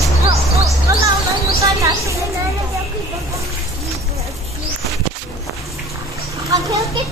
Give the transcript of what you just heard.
Wala. Mag-healthy.